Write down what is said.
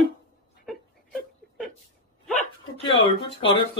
쿠키야, 왜 고추 가렸어?